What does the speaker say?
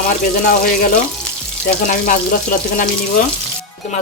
আমার ভেজে নেওয়া হয়ে গেল। এখন আমি মাছগুলো চুলা থেকে নামিয়ে নিব।